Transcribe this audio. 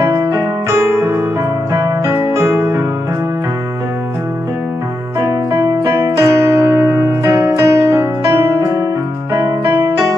(no speech)